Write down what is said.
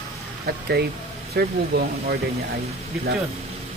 At kay Sir Pugong, ang order niya ay lechon.